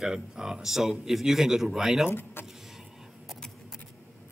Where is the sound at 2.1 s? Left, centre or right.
Left.